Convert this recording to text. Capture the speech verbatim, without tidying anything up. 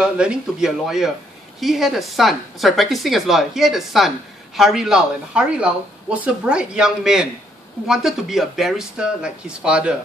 Learning to be a lawyer. He had a son, sorry, practicing as a lawyer. He had a son, Harilal, and Harilal was a bright young man who wanted to be a barrister like his father.